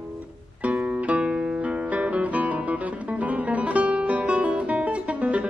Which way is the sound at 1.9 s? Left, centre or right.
Right.